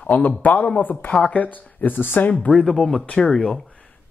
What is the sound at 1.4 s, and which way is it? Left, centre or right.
Speech, left.